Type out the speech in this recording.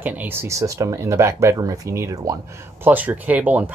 AC system in the back bedroom if you needed one. Plus your cable and